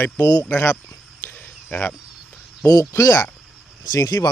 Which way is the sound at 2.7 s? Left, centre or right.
Left.